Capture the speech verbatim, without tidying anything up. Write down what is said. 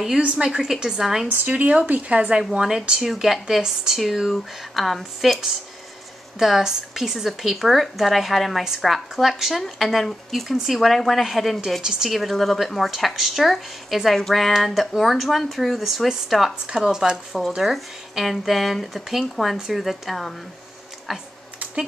I used my Cricut Design Studio because I wanted to get this to um, fit the pieces of paper that I had in my scrap collection. And then you can see what I went ahead and did just to give it a little bit more texture is I ran the orange one through the Swiss Dots Cuttlebug folder, and then the pink one through the, um, I think